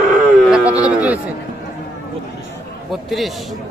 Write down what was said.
এটা কত বিক্রি হয়েছে? 32।